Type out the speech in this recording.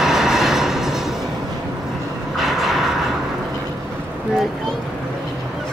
Very cool.